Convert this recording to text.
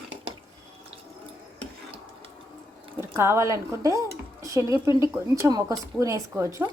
మీరు కావాలనుకుంటే శనగపిండి కొంచెం ఒక స్పూన్ వేసుకోవచ్చు.